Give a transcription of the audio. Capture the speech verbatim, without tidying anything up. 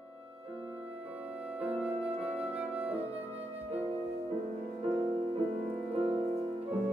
(no speech)